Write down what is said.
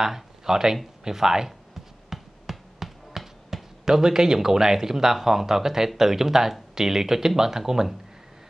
Gõ trên bên phải. Đối với cái dụng cụ này thì chúng ta hoàn toàn có thể tự chúng ta trị liệu cho chính bản thân của mình.